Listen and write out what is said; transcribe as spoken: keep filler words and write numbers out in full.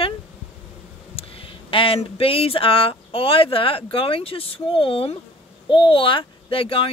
And bees are either going to swarm or they're going